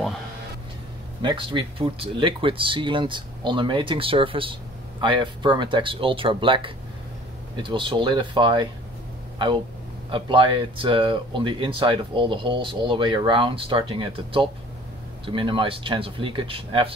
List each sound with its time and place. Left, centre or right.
1.2 s speech: right
10.1 s speech: right